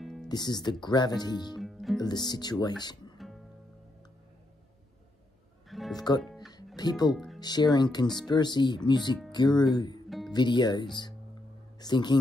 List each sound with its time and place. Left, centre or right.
0.0 s music: centre
0.3 s speech: centre
1.6 s music: centre
2.0 s speech: centre
2.8 s music: centre
5.7 s music: centre
5.9 s speech: centre
10.0 s music: centre
10.3 s speech: centre